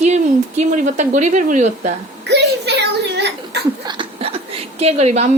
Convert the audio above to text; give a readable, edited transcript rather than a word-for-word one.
কি মুড়ি ভর্তা? গরিবের মুড়ি ভর্তা। গরিবের মুড়ি ভর্তা। কে গরিব?